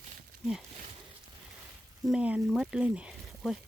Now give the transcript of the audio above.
เนี่ย แม่นหมดเลยเนี่ย โอ้ย